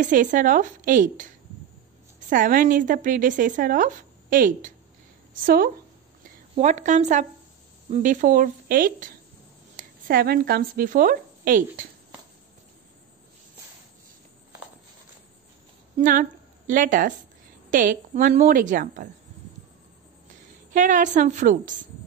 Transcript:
Predecessor of 8. 7 is the predecessor of 8. So, what comes up before 8? 7 comes before 8. Now, let us take one more example. Here are some fruits.